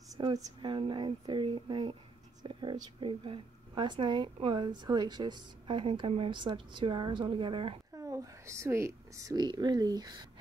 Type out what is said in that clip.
So it's around 9:30 at night, so it hurts pretty bad. Last night was hellacious. I think I might have slept 2 hours altogether. Oh, sweet, sweet relief.